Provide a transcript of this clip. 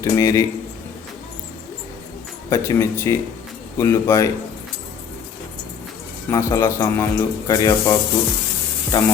కొత్తిమీర, పచ్చిమిర్చి, ఉల్లిపాయ, మసాలా సామాన్లు, కరివేపాకు, టమాటా.